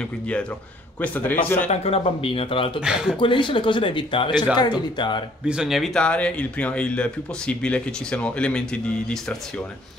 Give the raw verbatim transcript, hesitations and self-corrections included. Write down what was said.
Qui dietro. Questa televisione È passata anche una bambina, tra l'altro. Ecco, quelle lì sono le cose da evitare, cercare Esatto. di evitare. Bisogna evitare il, prima, il più possibile che ci siano elementi di distrazione.